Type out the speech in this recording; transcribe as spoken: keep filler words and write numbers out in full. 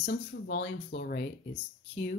Symbol for volume flow rate is Q.